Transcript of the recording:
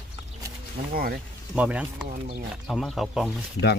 มันงอเด้ บ่เป็นหยัง งอมันบ่งอ เอามาเข้ากล่อง ดัง